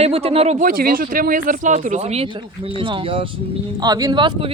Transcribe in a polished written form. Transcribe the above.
Має бути на роботі, він ж отримує зарплату, розумієте? Їду в Хмельницький, Ну. я ж мені А, він вас повідомив.